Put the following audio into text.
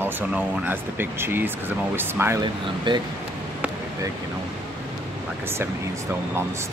Also known as the Big Cheese, because I'm always smiling and I'm big. Very big, you know, like a 17-stone monster.